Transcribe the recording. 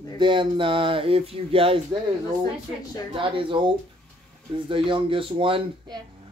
Then if you guys, there is Hope. That is Hope. This is the youngest one. Yeah.